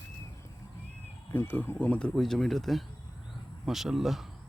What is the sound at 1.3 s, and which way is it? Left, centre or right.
Speech, left.